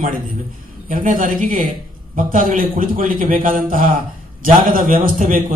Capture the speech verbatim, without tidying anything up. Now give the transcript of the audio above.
ಮಾಡಿದ್ದೇವೆ. ಎರಡನೇ ತಾರೀಕಿಗೆ ಭಕ್ತಾದಿಗಳಿಗೆ ಕುಳಿತುಕೊಳ್ಳಿಕ್ಕೆ ಬೇಕಾದಂತಹ ಜಾಗದ ವ್ಯವಸ್ಥೆ ಬೇಕು.